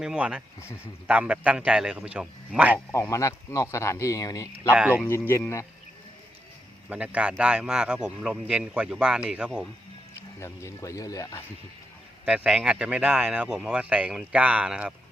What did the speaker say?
ไม่มั่วนะ ตำแบบตั้งใจเลยคุณผู้ชมมา ออกมานอกสถานที่ไงวันนี้ รับลมเย็นๆนะ บรรยากาศได้มากครับผมลมเย็นกว่าอยู่บ้านอีกครับผม ลมเย็นกว่าเยอะเลยอะ แต่แสงอาจจะไม่ได้นะครับผมเพราะว่าแสงมันจ้านะครับ